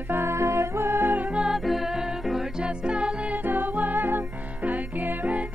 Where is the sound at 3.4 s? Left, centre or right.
Right.